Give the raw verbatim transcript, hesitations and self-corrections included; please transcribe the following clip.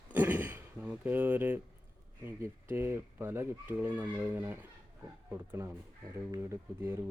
നമുക്ക് ഒരു ഗിഫ്റ്റ്, പല ഗിഫ്റ്റുകളും നമ്മളിങ്ങനെ കൊടുക്കണതാണ്. ഒരു വീട്, പുതിയൊരു.